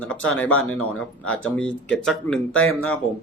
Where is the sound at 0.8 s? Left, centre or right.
Left.